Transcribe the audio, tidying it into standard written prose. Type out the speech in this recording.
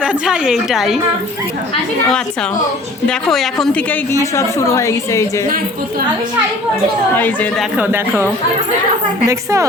যায় এইটাই। ও আচ্ছা, দেখো এখন থেকেই কি সব শুরু হয়ে গেছে। এই যে, এই যে দেখো দেখো, দেখছো?